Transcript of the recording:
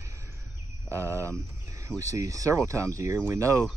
We see several times a year, and we know